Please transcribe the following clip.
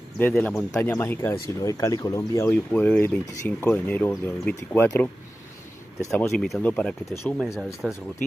Desde la montaña mágica de Siloé, Cali, Colombia, hoy jueves 25 de enero de 2024, te estamos invitando para que te sumes a estas rutinas.